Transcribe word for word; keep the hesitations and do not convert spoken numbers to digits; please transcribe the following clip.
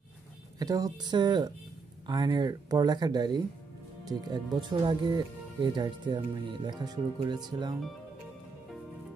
এটা হচ্ছে আয়নের পড়ালেখার ডায়েরি। ঠিক এক বছর আগে এই ডায়েরিতে আমি লেখা শুরু করেছিলাম।